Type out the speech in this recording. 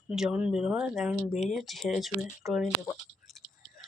যখন বেরোবো তখন বেরিয়ে ঝেড়ে ঝুড়ে টোনে দেবো।